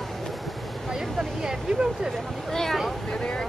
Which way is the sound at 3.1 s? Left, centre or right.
Left.